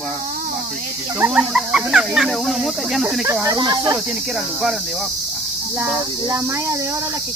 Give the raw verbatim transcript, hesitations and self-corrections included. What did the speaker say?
Uno, uno monta, ya no tiene que bajar uno solo, tiene que ir al lugar donde va. La, la malla de oro la que